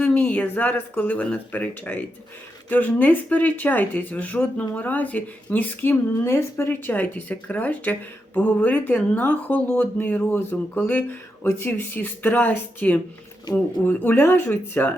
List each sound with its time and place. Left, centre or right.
0.0 s speech: left